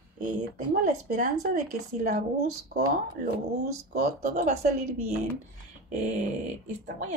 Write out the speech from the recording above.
Tengo la esperanza de que si la busco, lo busco, todo va a salir bien. Está muy